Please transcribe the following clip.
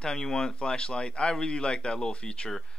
Time you want flashlight. I really like that little feature.